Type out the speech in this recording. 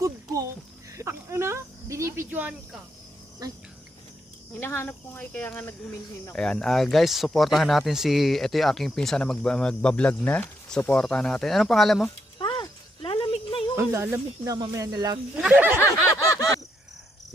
Good ko. Ang ina. Binibidyoan ka. Hinahanap ko nga eh, kaya nga naghuminhin ako. Ayan, guys, suportahan natin si, ito yung aking pinsan na magbablog na. Suportahan natin. Anong pangalan mo? Pa, lalamig na yun. Ay, lalamig na, mamaya na lang.